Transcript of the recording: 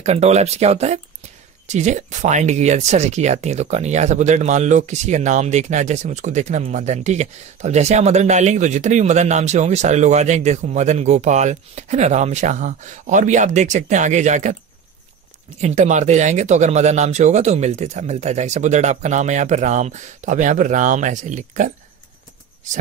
Control F से क्या होता है, चीज़ें फाइंड की जाती, सर्च की जाती हैं। तो या सपोज that मान लो किसी का नाम देखना है, जैसे मुझको देखना है मदन, ठीक है। तो अब जैसे आप मदन डालेंगे तो जितने भी मदन नाम से होंगे सारे लोग आ जाएंगे। देखो मदन गोपाल है ना, राम शाह, और भी आप देख सकते हैं आगे जाकर इंटर मारते जाएंगे तो अगर मदन नाम से होगा तो मिलता जाएगा। सपोज that आपका नाम है यहाँ पर राम, तो आप यहाँ पर राम ऐसे लिखकर।